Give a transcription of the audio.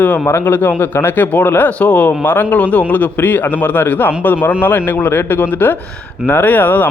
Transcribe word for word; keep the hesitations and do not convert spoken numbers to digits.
மரங்களுக்கு அவங்க கணக்கே போடலை. ஸோ மரங்கள் வந்து உங்களுக்கு ஃப்ரீ அந்த மாதிரி தான் இருக்குது. ஐம்பது மரம்னாலும் இன்றைக்கு உள்ள ரேட்டுக்கு வந்துட்டு நிறைய, அதாவது.